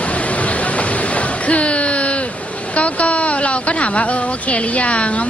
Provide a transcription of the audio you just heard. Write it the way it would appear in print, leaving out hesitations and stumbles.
คือ ก็เราก็ถามว่าเออโอเคหรือยัง